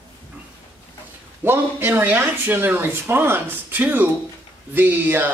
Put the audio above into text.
Well, in reaction and response to the